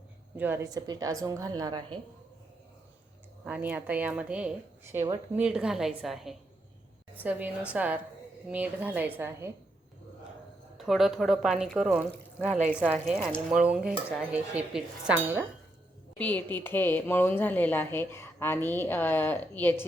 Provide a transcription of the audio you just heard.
ज्वारीचं पीठ अजून घालणार आहे. आणि आता यामध्ये शेवट मीठ घालायचं आहे. चवीनुसार मीठ घालायचं आहे. थोडं थोडं पाणी करून घालायचं आहे आणि मळून घ्यायचं आहे हे पीठ चांगलं. पीठ इथे मळून झालेलं आहे आणि याची.